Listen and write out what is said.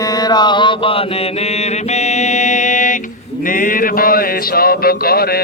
আহ্বানে নির্ভীক নির্ভয়ে সব করে।